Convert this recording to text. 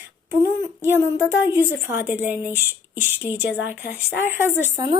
Bunun yanında da yüz ifadelerini işleyeceğiz arkadaşlar. Hazırsanız.